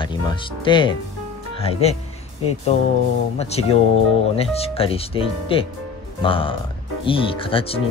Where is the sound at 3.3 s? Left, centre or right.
Left.